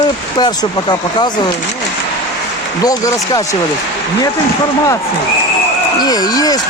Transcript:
Першу пока показываю. Ну, долго раскачивались. Нет информации. Не, есть.